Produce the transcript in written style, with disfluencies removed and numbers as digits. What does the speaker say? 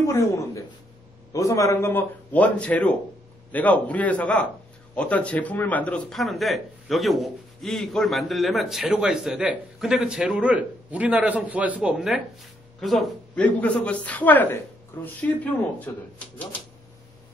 해오는데. 여기서 말하는 건 뭐 원재료. 내가 우리 회사가 어떤 제품을 만들어서 파는데 여기 이걸 만들려면 재료가 있어야 돼. 근데 그 재료를 우리나라에선 구할 수가 없네. 그래서 외국에서 그걸 사와야 돼. 그럼 수입해오는 업체들. 그죠?